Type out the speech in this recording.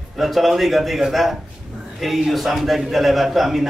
र चलाउँदै गर्दै गर्दा फेरि यो सामुदायिक विद्यालयबाट हामी।